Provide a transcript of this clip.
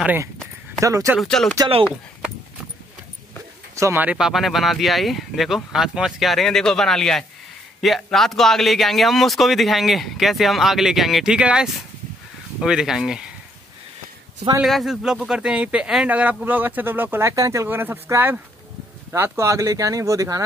रहे हैं, चलो चलो चलो चलो। सो हमारे पापा ने बना दिया ये, देखो हाथ पहुंच के आ रहे हैं, देखो बना लिया है। ये रात को आग लेके आएंगे हम, उसको भी दिखाएंगे कैसे हम आग लेके आएंगे, ठीक है गाइस, वो भी दिखाएंगे। So finally guys इस ब्लॉग को करते हैं यहीं पे एंड। अगर आपको ब्लॉग अच्छा तो ब्लॉग को लाइक करें, चैनल को करें सब्सक्राइब। रात को आग लेके आनी वो दिखाना।